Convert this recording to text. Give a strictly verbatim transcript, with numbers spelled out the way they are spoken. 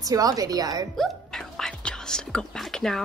To our video. I've just got back now.